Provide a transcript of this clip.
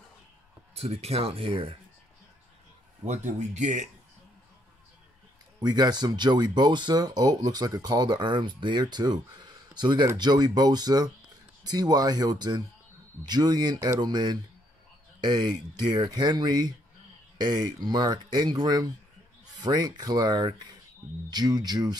To the count here. What did we get? We got some Joey Bosa. Oh, looks like a call to arms there too. So we got a Joey Bosa, T.Y. Hilton, Julian Edelman, a Derrick Henry, a Mark Ingram, Frank Clark, Juju.